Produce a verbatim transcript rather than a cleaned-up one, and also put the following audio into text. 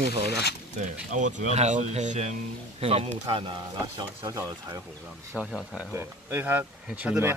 木头的。对，啊，我主要是先放木炭啊，然后小小小的柴火这样子。小小柴火。对，而且它它这边。